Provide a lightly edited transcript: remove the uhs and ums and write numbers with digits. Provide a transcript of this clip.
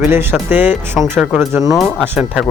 সাথে সংসার করার জন্য আসেন ঠাকুর।